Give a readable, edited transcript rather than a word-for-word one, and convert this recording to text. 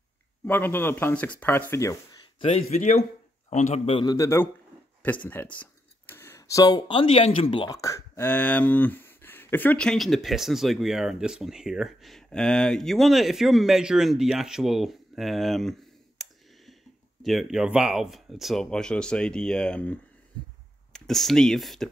Welcome to another Planet 6 Parts video. Today's video, I want to talk about a little bit about piston heads. So on the engine block, if you're changing the pistons like we are in this one here, you want to, if you're measuring the actual your valve itself, I should say the sleeve, the